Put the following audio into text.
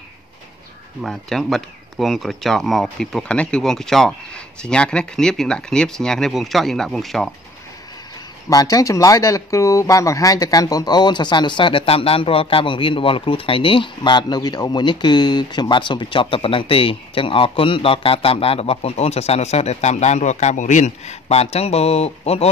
បាទអញ្ចឹងបិទវងក្រចកមកពីព្រោះខាងនេះគឺវងក្រចកសញ្ញាគ្នាគ្នាបយើងដាក់គ្នាបសញ្ញាគ្នាវងក្រចកយើងដាក់វងក្រចកបាទអញ្ចឹងចម្លើយដែលលោកគ្រូបានបង្ហាញទៅកាន់បងប្អូនសិស្សានុសិស្សដែលតាមដានរាល់ការបង្រៀនរបស់លោកគ្រូថ្ងៃនេះបាទនៅវីដេអូមួយនេះគឺខ្ញុំបាទសូមបញ្ចប់តែប៉ុណ្ណឹងទេអញ្ចឹងអរគុណដល់ការតាមដានរបស់បងប្អូនសិស្សានុសិស្សដែលតាមដានរាល់ការបង្រៀនបាទអញ្ចឹងបើបងប្អូន។